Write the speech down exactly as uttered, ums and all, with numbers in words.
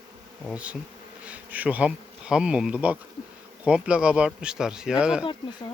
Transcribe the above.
Olsun. Şu ham ham mumdu bak. Komple kabartmışlar. Yani Ne kabartması?